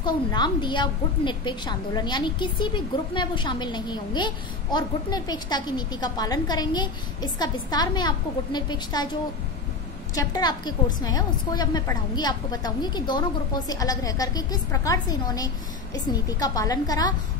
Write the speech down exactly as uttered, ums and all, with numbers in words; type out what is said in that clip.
को नाम दिया गुट निरपेक्ष आंदोलन, यानी किसी भी ग्रुप में वो शामिल नहीं होंगे और गुट निरपेक्षता की नीति का पालन करेंगे। इसका विस्तार में आपको गुट निरपेक्षता जो चैप्टर आपके कोर्स में है उसको जब मैं पढ़ाऊंगी आपको बताऊंगी कि दोनों ग्रुपों से अलग रह करके किस प्रकार से इन्होंने इस नीति का पालन करा।